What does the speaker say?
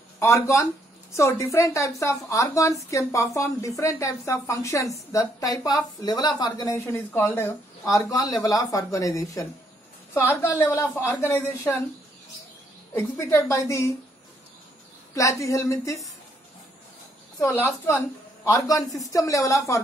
Organ. So different types of organs can perform different types of functions. That type of level of organization is called organ level of organization. So organ level of organization exhibited by the Platyhelminthes. So last one, organ system level of